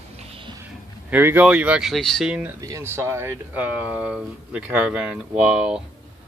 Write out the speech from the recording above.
Here we go. You've actually seen the inside of the caravan while